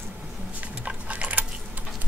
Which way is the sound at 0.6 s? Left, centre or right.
Right.